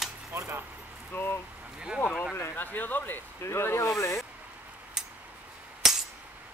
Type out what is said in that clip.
Orca. Doble. ¿Ha sido doble? Yo daría doble, ¿eh?